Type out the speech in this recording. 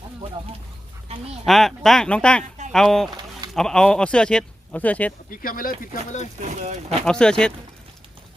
อันนี้ อ่ะตั้งน้องตั้งเอาเสื้อเช็ดเอาเสื้อเช็ด ปิดเครื่องไปเลยปิดเครื่องไปเลย เอาเสื้อเช็ด